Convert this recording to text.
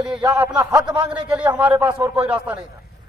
लिए या अपना हक मांगने के लिए हमारे पास और कोई रास्ता नहीं था।